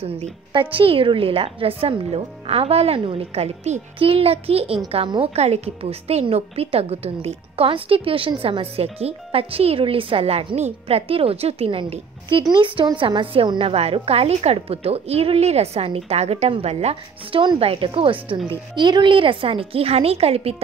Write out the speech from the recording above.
పచ్చి ఈరుల్లిల రసంలో ఆవాల నూనె కలిపి కీళ్ళకి ఇంకా మోకాలికి పూస్తే నొప్పి తగ్గుతుంది. కాన్స్టిప్యూషన్ సమస్యకి పచ్చి ఈరుల్లి సలాడ్ని ప్రతిరోజు తినండి. కిడ్నీ స్టోన్ సమస్య ఉన్నవారు ఖాళీ కడుపుతో ఈరుల్లి రసాన్ని తాగటం వల్ల స్టోన్ బయటకు వస్తుంది. ఈరుల్లి రసానికి హనీ కలిపి.